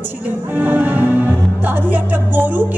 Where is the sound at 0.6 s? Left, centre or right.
Right.